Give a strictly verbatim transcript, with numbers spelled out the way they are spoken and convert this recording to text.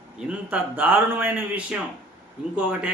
ఇంత దారుణమైన విషయం ఇంకొకటి.